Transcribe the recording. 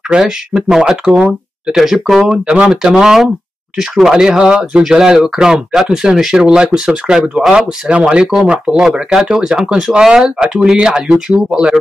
Fresh مثل ما وعدتكم، تعجبكم تمام التمام وتشكروا عليها ذو الجلال والإكرام. لا تنسون ال share وال like وال subscribe والدعاء، والسلام عليكم ورحمة الله وبركاته. إذا عندكم سؤال ابعتوا لي على اليوتيوب والله.